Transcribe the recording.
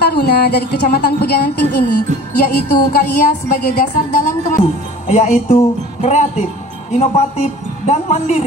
Taruna dari Kecamatan Pujananting ini, yaitu karya sebagai dasar dalam yaitu kreatif, inovatif, dan mandiri.